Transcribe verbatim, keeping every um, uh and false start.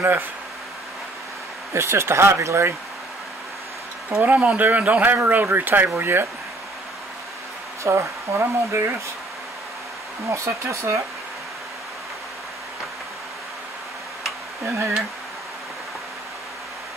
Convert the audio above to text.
Enough. It's just a hobby lathe. But what I'm gonna do, and don't have a rotary table yet, so what I'm gonna do is I'm gonna set this up in here.